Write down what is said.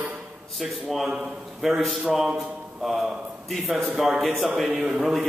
6'1", very strong defensive guard, gets up in you and really